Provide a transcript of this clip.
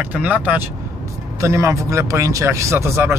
Jak tym latać, to nie mam w ogóle pojęcia, jak się za to zabrać.